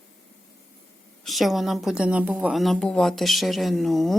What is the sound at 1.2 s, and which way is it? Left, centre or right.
Speech, centre.